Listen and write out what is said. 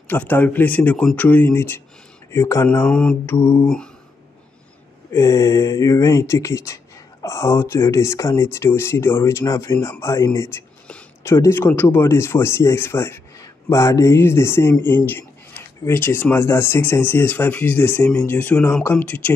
After replacing the control unit, you can now do when you take it out, they scan it, they will see the original VIN number in it. So this control board is for CX-5, but they use the same engine, which is Mazda 6 and CX-5 use the same engine. So now I'm coming to change.